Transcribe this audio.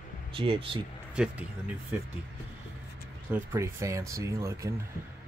GHC 50, the new 50. So it's pretty fancy looking.